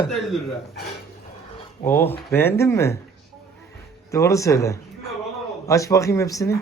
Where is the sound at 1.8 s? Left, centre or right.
Centre.